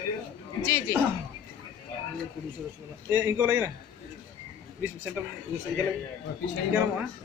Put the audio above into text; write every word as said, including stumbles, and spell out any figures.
जी जी। ये इनको बुलाइए ना, बीच सेंटर में इधर क्या नाम है?